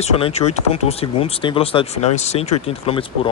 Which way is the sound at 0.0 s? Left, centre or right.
Centre.